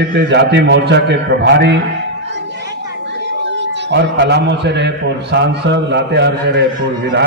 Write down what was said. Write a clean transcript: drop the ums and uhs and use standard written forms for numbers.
जाति मोर्चा के प्रभारी और पलामू से रहे पूर्व सांसद, लातेहार से रहे पूर्व विधायक।